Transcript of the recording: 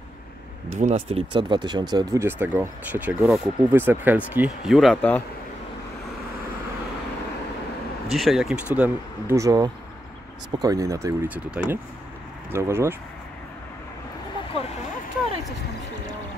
12 lipca 2023 roku. Półwysep Helski, Jurata. Dzisiaj jakimś cudem dużo spokojniej na tej ulicy tutaj, nie? Zauważyłaś? Nie ma korku. No wczoraj coś tam się działo.